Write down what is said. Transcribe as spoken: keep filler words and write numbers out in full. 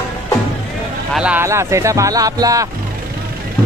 आला आला सेटअप आला आपला.